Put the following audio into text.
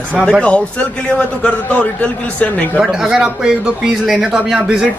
हाँ, देखिए होलसेल के लिए मैं तो कर देता हूँ, रिटेल के लिए सेल नहीं करता। बट अगर आपको एक दो पीस लेने तो आप यहाँ विजिट।